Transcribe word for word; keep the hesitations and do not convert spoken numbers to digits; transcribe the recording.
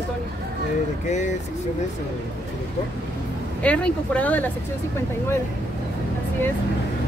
Antonio. Eh, ¿De qué sección es el director? Es reincorporado de la sección cincuenta y nueve, así es.